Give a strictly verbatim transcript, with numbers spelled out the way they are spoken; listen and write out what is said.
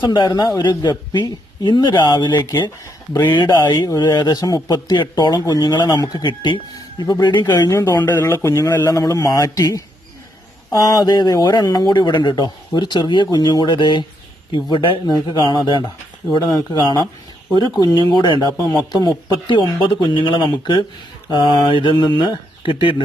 ഉണ്ടായിരുന്ന ഒരു ഗപ്പി ഇന്ന് രാവിലേക്ക് ബ്രീഡായി ഒരു ഏകദേശം മുപ്പത്തി എട്ടോളം കുഞ്ഞുങ്ങളെ നമുക്ക് കിട്ടി. ഇപ്പൊ ബ്രീഡിങ് കഴിഞ്ഞു തോന്നുന്നുണ്ട്. ഇതിലുള്ള കുഞ്ഞുങ്ങളെല്ലാം നമ്മൾ മാറ്റി. ആ അതെ അതെ ഒരെണ്ണം കൂടി ഇവിടെ ഉണ്ട് കേട്ടോ. ഒരു ചെറിയ കുഞ്ഞും കൂടെ ദേ ഇവിടെ നിങ്ങൾക്ക് കാണാം. അതേണ്ട, ഇവിടെ നിങ്ങൾക്ക് കാണാം, ഒരു കുഞ്ഞും കൂടെ ഉണ്ട്. അപ്പൊ മൊത്തം മുപ്പത്തി ഒമ്പത് കുഞ്ഞുങ്ങളെ നമുക്ക് ആ, ഇതിൽ നിന്ന് കിട്ടിയിട്ടുണ്ട്.